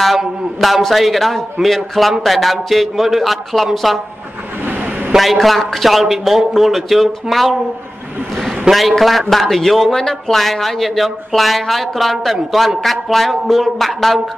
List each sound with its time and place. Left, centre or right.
0.2 s speech: centre
4.6 s vehicle: right
5.1 s speech: centre
8.6 s speech: centre